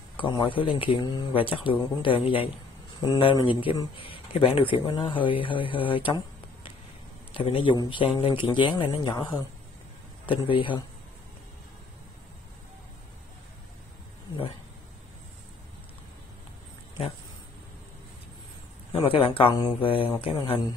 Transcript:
Còn mọi thứ linh kiện và chất lượng cũng đều như vậy, nên mình nhìn cái bảng điều khiển của nó hơi hơi hơi, hơi trống, tại vì nó dùng sang linh kiện dán lên nó nhỏ hơn, tinh vi hơn. Rồi đó. Nếu mà các bạn cần về một cái màn hình.